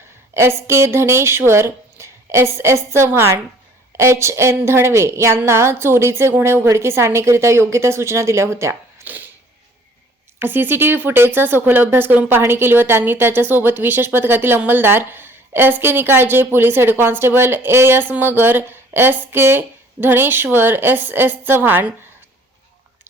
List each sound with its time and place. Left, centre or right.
0.3 s a woman's voice: right
9.0 s a sound: right
10.4 s a woman's voice: right